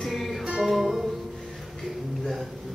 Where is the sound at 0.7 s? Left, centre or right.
Centre.